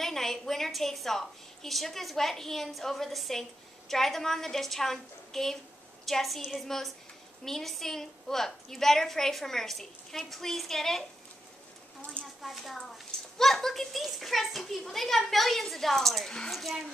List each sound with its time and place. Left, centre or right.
0.0 s a child's voice: centre
12.0 s a sound: left
12.4 s a child's voice: centre